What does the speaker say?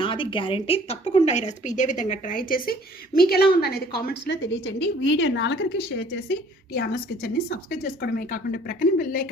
నాది గ్యారంటీ. తప్పకుండా ఈ రెసిపీ ఇదే విధంగా ట్రై చేసి మీకు ఎలా ఉందనేది కామెంట్స్లో తెలియచండి. వీడియో నలుగురికి షేర్ చేసి టియానాస్ కిచెన్ని సబ్స్క్రైబ్ చేసుకోవడమే కాకుండా ప్రక్కన బెల్.